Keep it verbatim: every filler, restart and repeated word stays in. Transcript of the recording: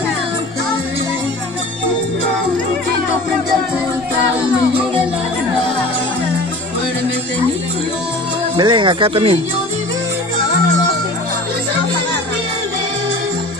Belén, acá también.